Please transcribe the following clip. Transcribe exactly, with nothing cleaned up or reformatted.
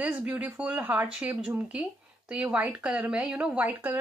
This beautiful heart shape झुमकी, तो ये white colour में है, you know white colour.